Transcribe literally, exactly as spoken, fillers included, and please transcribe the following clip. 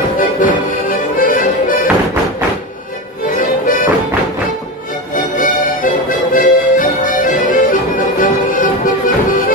(no speech)